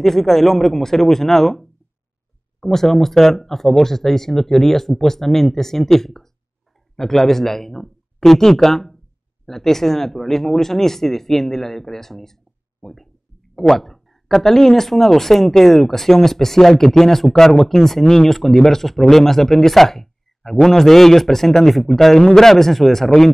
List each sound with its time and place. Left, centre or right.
0.0 s speech: centre
13.6 s speech: centre